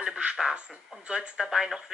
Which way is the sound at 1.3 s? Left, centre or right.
Centre.